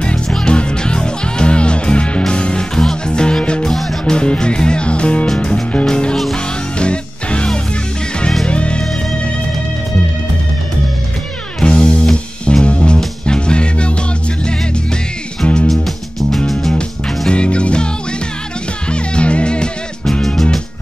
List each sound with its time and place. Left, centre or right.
0.0 s music: centre
8.5 s music: centre
11.6 s music: centre
15.4 s music: centre
15.7 s music: centre
17.3 s music: centre
18.9 s music: centre
20.1 s music: centre